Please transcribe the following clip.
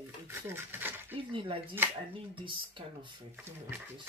So evening like this, I need this kind of thing like this.